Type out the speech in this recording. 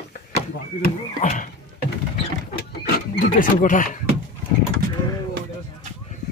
दिपेशको कोठा।